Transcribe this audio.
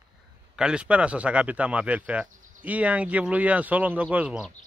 Καλησπέρα σας, αγαπητά μ' αδέλφια. Υείαν και ευλογίαν σ' όλον τον κόσμον.